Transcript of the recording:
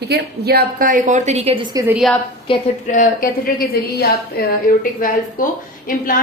ठीक है, ये आपका एक और तरीका है जिसके जरिए आप कैथेटर के जरिए आप एओर्टिक वाल्व को इम्प्लांट।